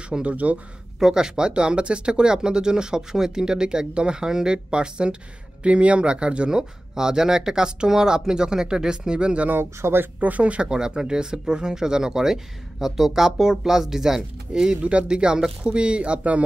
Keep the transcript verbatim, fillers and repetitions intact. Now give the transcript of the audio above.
সৌন্দর্য প্রকাশ পায়। তো আমরা চেষ্টা করি আপনাদের জন্য সবসময় তিনটা দিক একদম hundred percent premium রাখার জন্য, যেন একটা কাস্টমার আপনি যখন একটা ড্রেস নেবেন যেন সবাই প্রশংসা করে, আপনার ড্রেসের প্রশংসা যেন করে। তো কাপড় প্লাস ডিজাইন, এই দুটার দিকে আমরা খুবই আপনার।